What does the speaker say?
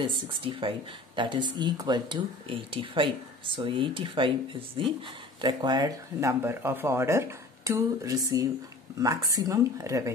Is 65, that is equal to 85. So 85 is the required number of order to receive maximum revenue.